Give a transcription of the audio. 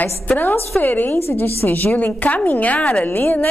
Mas transferência de sigilo, encaminhar ali, né?